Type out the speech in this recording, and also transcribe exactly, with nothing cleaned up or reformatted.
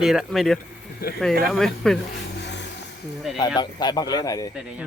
ดีละไม่ดี ไม่ดีละไม่ไม่ ถ่ายบังถ่ายบังเล่หน่อยดิ เสร็จยัง